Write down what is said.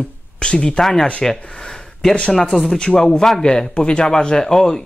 przywitania się, pierwsze, na co zwróciła uwagę, powiedziała, że o,